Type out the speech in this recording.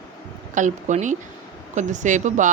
కలుపుకొని కొద్దిసేపు బాగా.